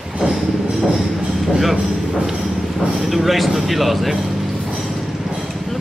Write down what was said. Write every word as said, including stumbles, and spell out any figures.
Yeah. Etu rice tu ki la ase?